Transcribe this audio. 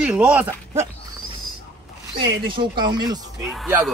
Ardilosa. É, deixou o carro menos feio. E agora?